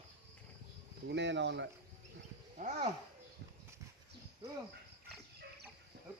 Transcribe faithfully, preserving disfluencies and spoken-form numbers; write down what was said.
ถูแน่นอนเลย อ้าว ดู ฮึบ